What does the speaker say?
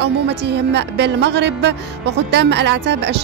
أمومتهم بالمغرب وخدام الأعتاب.